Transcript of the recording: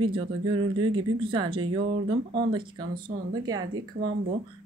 Videoda görüldüğü gibi güzelce yoğurdum. 10 dakikanın sonunda geldiği kıvam bu.